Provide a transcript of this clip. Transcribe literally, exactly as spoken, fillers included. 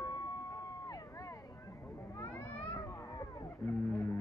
Mm.